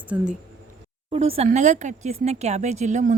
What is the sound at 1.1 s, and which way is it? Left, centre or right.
Speech, right.